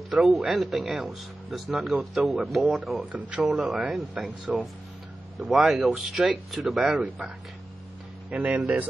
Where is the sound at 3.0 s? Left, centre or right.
Centre.